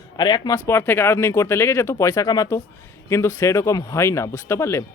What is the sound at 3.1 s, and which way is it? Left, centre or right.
Speech, left.